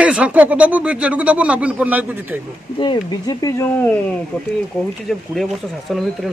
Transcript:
ଶଙ୍ଖକୁ ଦେବୁ, ବିଜେଡ଼ିକୁ ଦେବୁ, ନବୀନ ପଟ୍ଟନାୟକକୁ ଜିତେଇବୁ। ଯେ ବିଜେପି ଯେଉଁ ପ୍ରତି କହୁଛି ଯେ 20 ବର୍ଷ ଶାସନ ଭିତରେ।